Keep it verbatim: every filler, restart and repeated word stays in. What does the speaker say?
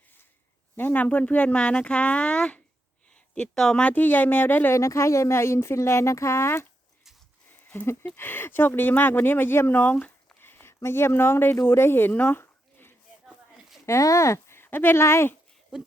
แนะนำเพื่อนๆมานะคะ ติดต่อมาที่ยายแมวได้เลยนะคะ ยายแมว in Finland นะคะ โชคดีมากวันนี้มาเยี่ยมน้อง มาเยี่ยมน้องได้ดูได้เห็นเนาะ เออ ไม่เป็นไร.